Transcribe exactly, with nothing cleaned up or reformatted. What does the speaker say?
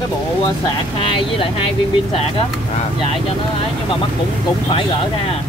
Cái bộ sạc hai với lại hai viên pin sạc á, À. Dạy cho nó ấy, nhưng mà mắt cũng cũng phải gỡ ra.